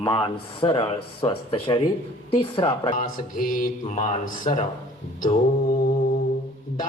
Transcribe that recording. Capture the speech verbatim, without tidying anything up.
मान सरळ, स्वस्थ शरीर. तिसरा प्रकाश घेत मान सरळ. दोन.